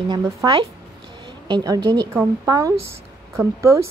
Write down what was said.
Number 5, an organic compounds composed